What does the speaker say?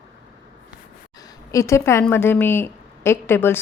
इथे पॅनमध्ये मी 1 टेबल.